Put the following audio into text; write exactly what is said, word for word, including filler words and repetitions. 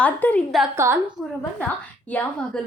ಆದ್ದರಿಂದ ಕಾಲುಂಗುರವನ್ನು ಯಾವಾಗಲೂ.